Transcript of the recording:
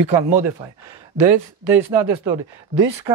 You can modify. There's another story. This.